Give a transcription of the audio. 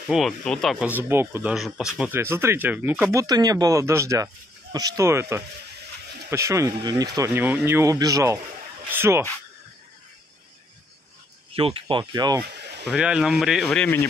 Вот так вот сбоку даже посмотреть. Смотрите, ну как будто не было дождя. Ну что это? Почему никто не убежал? Все. Елки-палки, я вам в реальном времени.